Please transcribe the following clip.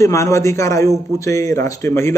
मानवाधिकार आयोग पूछे, राष्ट्रीय महिला।